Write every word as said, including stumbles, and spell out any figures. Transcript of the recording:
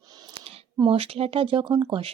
মশলাটা যখন কষা।